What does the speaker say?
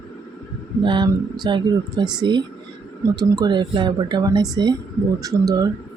জাগিরোড পাইছি, নতুন করে ফ্লাইওভারটা বানাইছে, বহুত সুন্দর।